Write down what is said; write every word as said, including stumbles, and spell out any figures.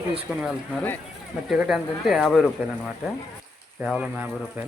తీసుకుని వెళ్తున్నారు. మరి టికెట్ ఎంత అంటే యాభై రూపాయలు అనమాట, కేవలం యాభై రూపాయలు.